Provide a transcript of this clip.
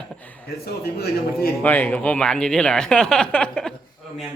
เห็นโซ่ฝีมือยังเมื่อกี้นี่ ไม่ก็ประมาณอยู่นี่แหละ เออแม่น